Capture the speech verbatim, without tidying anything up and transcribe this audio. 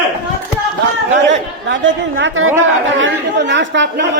દાદાગીરી ના કરાય. આ રીતે તો ના સ્ટાફના.